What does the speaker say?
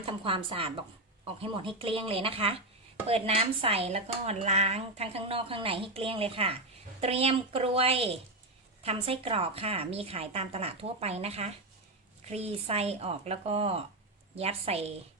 ทำความสะอาดบอกออกให้หมดให้เกลี้ยงเลยนะคะ เปิดน้ำใส่แล้วก็ล้างทั้งข้างนอกข้างในให้เกลี้ยงเลยค่ะ เตรียมกรวย ทำไส้กรอกค่ะ มีขายตามตลาดทั่วไปนะคะ คลี่ไส้ออกแล้วก็ ยัดใส่